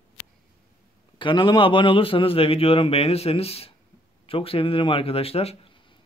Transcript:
Kanalıma abone olursanız ve videolarımı beğenirseniz çok sevinirim arkadaşlar.